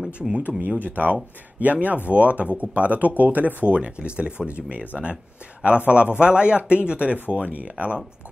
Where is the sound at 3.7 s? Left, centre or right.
Right.